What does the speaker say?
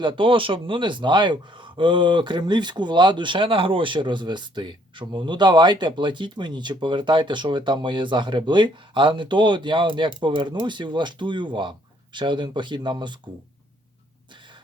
Для того, щоб, ну не знаю, кремлівську владу ще на гроші розвести. Що, мов, ну давайте, платіть мені чи повертайте, що ви там моє загребли, а не то я як повернусь і влаштую вам. Ще один похід на Москву.